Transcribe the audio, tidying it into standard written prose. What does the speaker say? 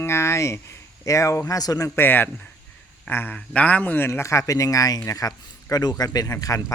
ไง L 5018ดาว50,000ราคาเป็นยังไงนะครับ ก็ดูกันเป็นคันๆไป